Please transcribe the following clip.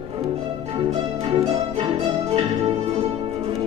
(no speech)